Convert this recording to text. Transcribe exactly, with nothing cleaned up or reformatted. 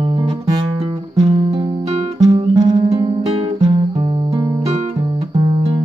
(no speech)